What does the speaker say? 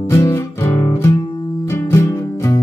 (no speech)